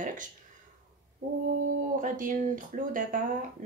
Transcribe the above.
وغادي ندخلو دابا.